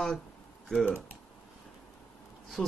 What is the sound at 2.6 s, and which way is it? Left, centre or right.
Speech, centre.